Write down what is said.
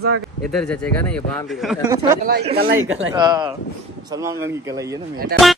इधर जचेगा ना ये बाम भी। कलाई कलाई। हाँ, सलमान खान की कलाई है ना मेरी।